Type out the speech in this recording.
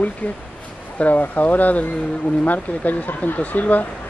Wilke, trabajadora del Unimarc de calle Sargento Silva.